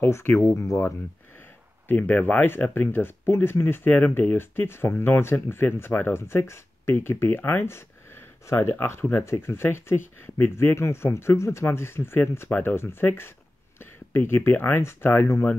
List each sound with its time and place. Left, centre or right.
0.0 s speech: left
1.9 s speech: left